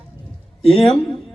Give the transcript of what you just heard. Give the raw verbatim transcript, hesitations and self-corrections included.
એમ.